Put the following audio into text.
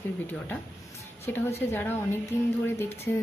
ভিডিওটা, সেটা হচ্ছে যারা অনেক দিন ধরে দেখছেন।